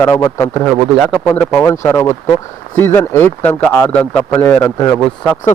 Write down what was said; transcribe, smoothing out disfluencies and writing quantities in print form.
ಶೆರಾವತ್ ಅಂತ ಹೇಳ್ಬೋದು. ಯಾಕಪ್ಪ ಅಂದ್ರೆ ಪವನ್ ಶೆರಾವತ್ ಸೀಸನ್ 8 ತನಕ ಆಡಿದಂಥ ಪ್ಲೇಯರ್ ಅಂತ ಹೇಳ್ಬೋದು. ಸಕ್ಸಸ್.